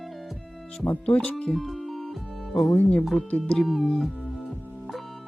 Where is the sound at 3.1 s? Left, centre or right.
Left.